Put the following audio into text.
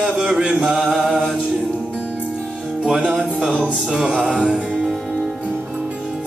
Never imagined when I felt so high.